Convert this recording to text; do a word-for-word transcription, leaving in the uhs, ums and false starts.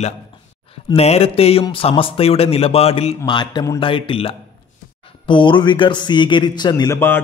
നേരത്തെയും സമസ്തയുടെ നിലപാടിൽ മാറ്റമുണ്ടായിട്ടില്ല. പൂർവികർ സ്വീകരിച്ച നിലപാട്.